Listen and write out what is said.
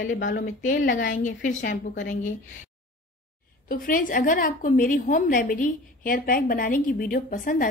पहले बालों में तेल लगाएंगे, फिर शैम्पू करेंगे। तो फ्रेंड्स, अगर आपको मेरी home remedy hair pack बनाने की वीडियो पसंद आए।